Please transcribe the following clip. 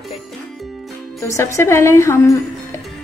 करते हैं। तो सबसे पहले हम